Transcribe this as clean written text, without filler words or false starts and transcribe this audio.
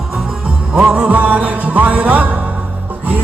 O mübarek bayram.